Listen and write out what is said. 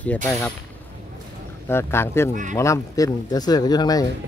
เขตไว้ครับ แล้วกางเต็นท์หมอลำ เต็นท์แดนเซอร์ก็อยู่ทางใน